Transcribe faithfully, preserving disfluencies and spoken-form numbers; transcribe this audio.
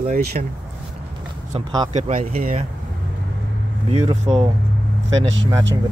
Some pocket right here. Beautiful finish matching with.